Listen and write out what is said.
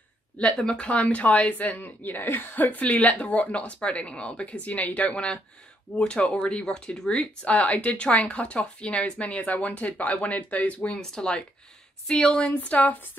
Let them acclimatise and, you know, hopefully let the rot not spread anymore, because, you know, you don't want to water already rotted roots. I did try and cut off, you know, as many as I wanted, but I wanted those wounds to like seal and stuff.